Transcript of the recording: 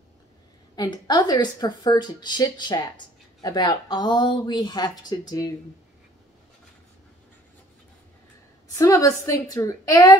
And others prefer to chit-chat about all we have to do. Some of us think through